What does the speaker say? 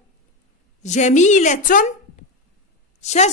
جميلة.